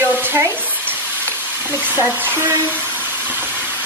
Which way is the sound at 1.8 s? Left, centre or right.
Right.